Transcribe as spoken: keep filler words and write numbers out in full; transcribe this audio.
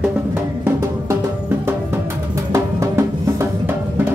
(no speech)